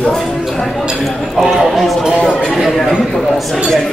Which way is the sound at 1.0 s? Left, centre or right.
Centre.